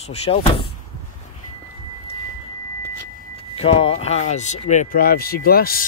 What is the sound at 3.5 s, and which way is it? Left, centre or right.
Speech, centre.